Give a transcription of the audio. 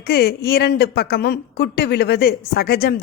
இரண்டு பக்கமும் குட்டு விழுவது சகஜம்.